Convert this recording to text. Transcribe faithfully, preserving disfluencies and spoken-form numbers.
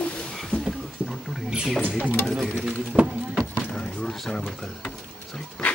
ನೋಡಿ ನೋಡಿ, ಲೈಟಿಂಗ್ ಇವರು ಚೆನ್ನಾಗಿ ಬರ್ತಾರೆ ಸ್ವಲ್ಪ.